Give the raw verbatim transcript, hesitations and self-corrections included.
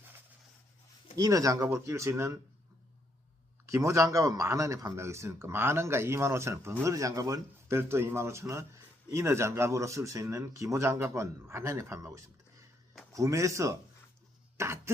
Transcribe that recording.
이너 장갑으로 낄 수 있는 기모 장갑은 만 원에 판매하고 있으니까 만 원과 이만 오천 원, 벙어리 장갑은 별도 이만 오천 원, 이너 장갑으로 쓸 수 있는 기모 장갑은 만 원에 판매하고 있습니다. 구매해서 따뜻.